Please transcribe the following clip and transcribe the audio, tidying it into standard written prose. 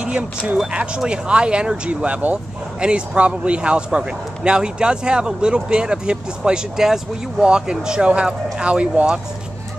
Medium to actually high energy level, and he's probably housebroken. Now, he does have a little bit of hip dysplasia. Des, will you walk and show how he walks?